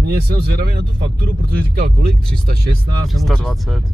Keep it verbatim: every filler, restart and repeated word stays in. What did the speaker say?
Mě jsem zvědavý na tu fakturu, protože říkal kolik? tři sta šestnáct nebo tři sta dvacet.